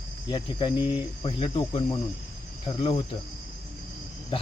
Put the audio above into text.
या ठिकाणी पहिलं टोकन म्हणून ठरलं होतं.